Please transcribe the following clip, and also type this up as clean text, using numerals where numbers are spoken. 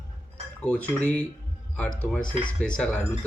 কচুরি আর তোমার সেই স্পেশাল আলুর।